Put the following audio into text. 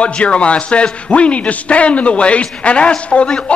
What Jeremiah says, we need to stand in the ways and ask for the